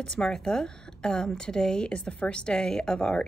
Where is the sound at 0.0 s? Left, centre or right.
Centre.